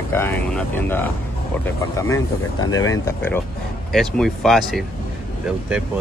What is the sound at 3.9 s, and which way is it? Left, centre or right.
Speech, centre.